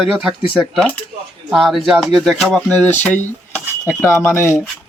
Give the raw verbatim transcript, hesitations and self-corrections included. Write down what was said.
থাকতেছে একটা। আর এই যে আজকে দেখাবো আপনাদের সেই একটা মানে।